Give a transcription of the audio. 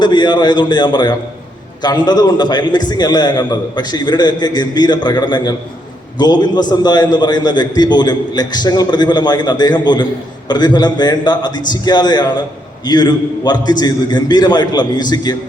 PR ആയതുകൊണ്ട് ഞാൻ പറയാം, കണ്ടതുകൊണ്ട് ഫൈനൽ മിക്സിംഗ് അല്ല ഞാൻ കണ്ടത്, പക്ഷെ ഇവരുടെയൊക്കെ ഗംഭീര പ്രകടനങ്ങൾ. ഗോവിന്ദ് വസന്ത എന്ന് പറയുന്ന വ്യക്തി പോലും ലക്ഷങ്ങൾ പ്രതിഫലം വാങ്ങുന്ന അദ്ദേഹം പോലും പ്രതിഫലം വേണ്ട അതിച്ഛിക്കാതെയാണ് ഈ ഒരു വർക്ക് ചെയ്ത് ഗംഭീരമായിട്ടുള്ള മ്യൂസിക്.